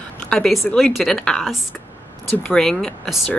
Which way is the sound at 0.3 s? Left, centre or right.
Centre.